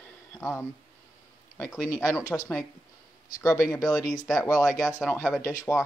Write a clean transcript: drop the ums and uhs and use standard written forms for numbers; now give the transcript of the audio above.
My cleaning, I don't trust my scrubbing abilities that well, I guess. I don't have a dishwasher.